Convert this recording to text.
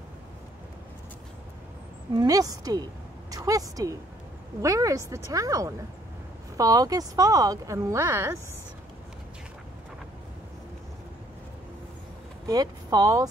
Misty, twisty, where is the town? Fog is fog unless it falls.